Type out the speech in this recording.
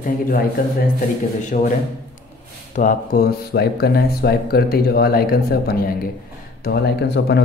हैं कि जो आइकन्स हैं इस तरीके से शो हो रहे हैं, तो आपको स्वाइप करना है। स्वाइप करते ही जो ऑल आइकन्स है ओपन ही आएंगे। तो all icons open.